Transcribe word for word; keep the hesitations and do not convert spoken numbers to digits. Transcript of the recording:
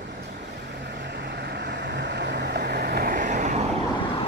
(no speech)